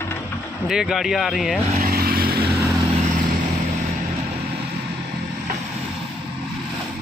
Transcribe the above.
देखिए गाड़ियाँ आ रही हैं।